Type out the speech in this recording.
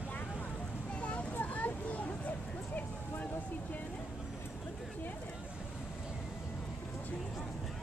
Look at, you want to go see Janet? Look at Janet. Look at Janet.